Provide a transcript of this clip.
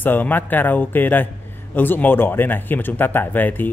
Smart Karaoke đây. Ứng dụng màu đỏ đây này, khi mà chúng ta tải về thì.